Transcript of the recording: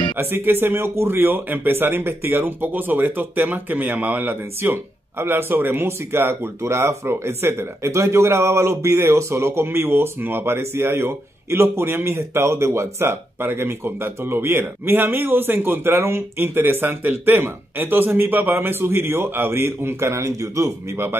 Así que se me ocurrió empezar a investigar un poco sobre estos temas que me llamaban la atención. Hablar sobre música, cultura afro, etc. Entonces yo grababa los videos solo con mi voz, no aparecía yo, y los ponía en mis estados de WhatsApp para que mis contactos lo vieran. Mis amigos encontraron interesante el tema. Entonces mi papá me sugirió abrir un canal en YouTube. Mi papá